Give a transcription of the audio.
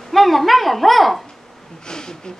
Mama, mama, mama.